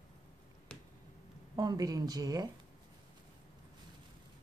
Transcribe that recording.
11.'ye.